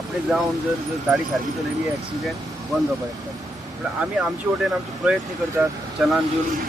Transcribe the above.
आपणे जावन जर गाडी सारकी चलयली, एक्सिडेंट बंद जावपाक शकता. पूण आमी आमचे वटेन आमचे प्रयत्न करतात चलान दिवन.